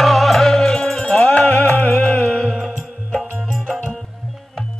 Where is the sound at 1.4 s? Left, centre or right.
Left.